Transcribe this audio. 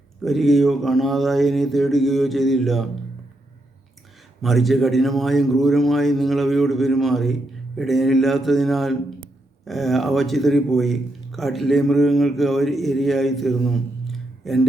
വരികയോ കാണാതായതിനെ തേടുകയോ ചെയ്തില്ല. മറിച്ച് കഠിനമായും ക്രൂരമായും നിങ്ങളവയോട് പെരുമാറി. ഇടയനില്ലാത്തതിനാൽ അവ ചിതറിപ്പോയി. കാട്ടിലെ മൃഗങ്ങൾക്ക് അവ ഇരയായിത്തീർന്നു. എന്റെ.